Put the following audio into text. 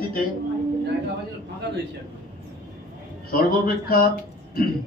সর্বাপেক্ষা।